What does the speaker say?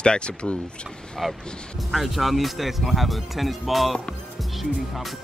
Stacks approved. I approve. All right, you all, me and Stacks going to have a tennis ball shooting competition.